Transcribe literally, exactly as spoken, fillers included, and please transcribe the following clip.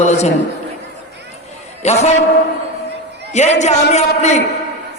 বলেছেন। এখন এই যে আমি আপনি।